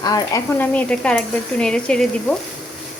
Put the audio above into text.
আর এখন আমি এটাকে আরেকবার একটু নেড়ে চেড়ে দিব।